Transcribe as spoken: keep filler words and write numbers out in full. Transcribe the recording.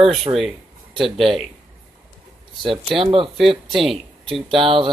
Anniversary today, September fifteenth, two thousand.